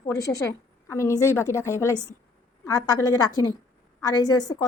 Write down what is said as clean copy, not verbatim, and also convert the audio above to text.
পরিশেষে আমি নিজেই বাকিটা খাইয়ে ফেলাইছি, আর তাকে লেগে রাখি নাই। আর এই যে হচ্ছে।